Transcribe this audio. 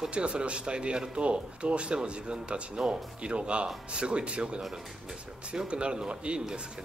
こっちがそれを主体でやると、どうしても自分たちの色がすごい強くなるんですよ。強くなるのはいいんですけ